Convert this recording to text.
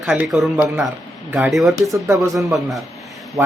खाली करून बघणार, गाडीवरती सुद्धा बसून बघणार.